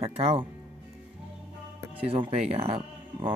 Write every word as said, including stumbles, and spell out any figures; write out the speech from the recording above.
Pra cá, ó. Vocês vão pegar, vão.